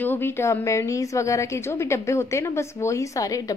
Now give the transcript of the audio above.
जो भी मेयोनीज वगैरह के जो भी डब्बे होते हैं ना, बस वही सारे डब्बे।